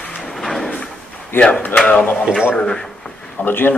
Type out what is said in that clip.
Yeah, on the water, on the